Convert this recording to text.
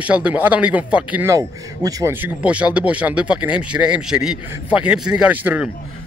Boşaldı mı? I don't even fucking know which one. Çünkü boşaldı, boşandı, fucking hemşire, hemşeri, fucking hepsini karıştırırım.